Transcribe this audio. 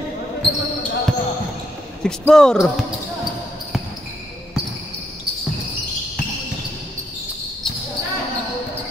6-4.